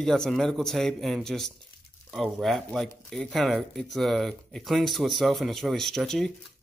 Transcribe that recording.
You got some medical tape and just a wrap. Like it clings to itself and it's really stretchy.